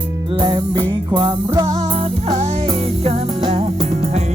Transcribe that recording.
และมีความรักให้กันและให้